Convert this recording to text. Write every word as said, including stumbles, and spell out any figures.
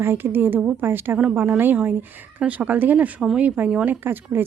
ভাইকে দিয়ে দেবো। পায়েসটা এখনও বানানোই হয়নি, কারণ সকাল থেকে না সময়ই পাইনি, অনেক কাজ করেছি।